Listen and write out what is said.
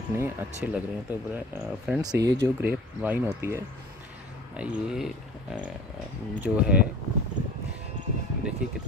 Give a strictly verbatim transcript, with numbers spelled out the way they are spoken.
कितने अच्छे लग रहे हैं। तो फ्रेंड्स ये जो ग्रेप वाइन होती है ये जो है देखिए कितना।